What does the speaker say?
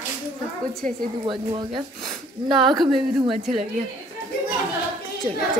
सब कुछ ऐसे धुआं धुआं हो गया, नाक में भी धुआं चला गया। चलो।